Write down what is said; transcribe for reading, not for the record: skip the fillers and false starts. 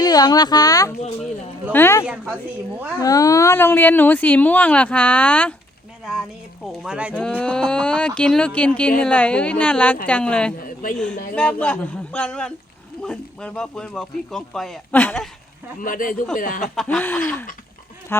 เหลืองล่ะคะ ม่วงนี่เหรอ โรงเรียนเขาสีม่วง อ๋อโรงเรียนหนูสีม่วงเหรอคะ แม่ดานี่โผล่มาได้ เอ ทุก อ กินลูกกินกินเลยเอ้ยน่ารักจังเลย ไปอยู่ไหน แม่เหมือนพ่อฟื้นบอกพี่กองกอยอ่ะมาได้ มาได้ทุกเวลา ท